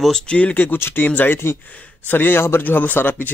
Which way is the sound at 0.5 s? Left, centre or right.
Left.